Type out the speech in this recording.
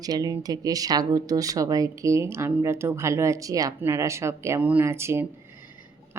Channel থেকে স্বাগত সবাইকে। আমরা তো ভালো আছি, আপনারা সব কেমন আছেন?